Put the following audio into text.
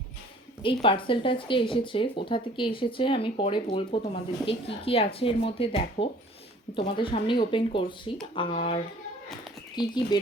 এই পার্সেলটা আজকে এসেছে, কোথা থেকে এসেছে আমি পরে বলবো তোমাদেরকে। কি কি আছে এর মধ্যে দেখো, তোমাদের সামনেই ওপেন করছি। আর কি কি।